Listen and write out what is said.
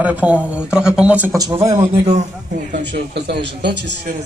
Trochę pomocy potrzebowałem od niego, tam się okazało, że docisk się.